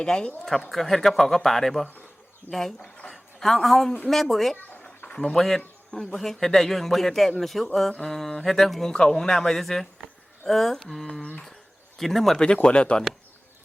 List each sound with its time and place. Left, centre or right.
0.0 s a man's voice: centre
0.7 s a man's voice: centre
3.1 s a sound: centre
4.1 s speech: centre
5.0 s a man's voice: centre
11.2 s speech: left
11.9 s speech: centre
12.6 s speech: left